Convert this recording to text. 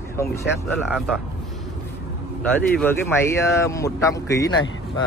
không bị sét, rất là an toàn. Đấy thì với cái máy 100 kg này.